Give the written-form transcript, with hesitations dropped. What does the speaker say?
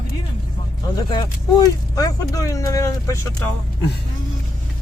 Гривен, типа. Она такая: "Ой, а я худой, наверное, посчитала".